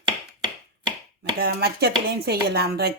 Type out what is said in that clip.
மற்ற மச்சத்துலேயும் செய்யலாம்.